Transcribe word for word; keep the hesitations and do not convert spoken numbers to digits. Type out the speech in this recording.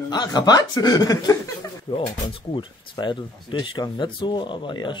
Ah, Rabatt! Ja, ganz gut. Zweiter Durchgang nicht so, aber erst.